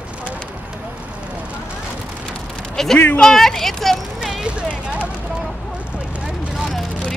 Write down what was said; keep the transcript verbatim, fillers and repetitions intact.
Is it We will- fun? It's amazing. I haven't been on a horse like that. I haven't been on a what do